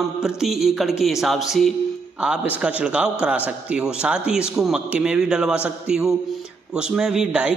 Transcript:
प्रति एकड़ के हिसाब से आप इसका छिड़काव करा सकते हो। साथ ही इसको मक्के में भी डलवा सकते हो, उसमें भी 2.5